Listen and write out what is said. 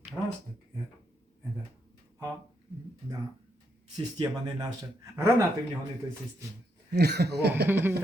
Раз так, да. А, да. Система не наша. Гранати в нього не той системи. Во.